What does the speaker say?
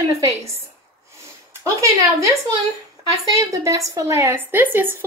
In the face. Okay, now this one, I saved the best for last. This is